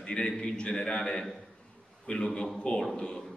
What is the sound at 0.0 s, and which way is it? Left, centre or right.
A man's voice, left.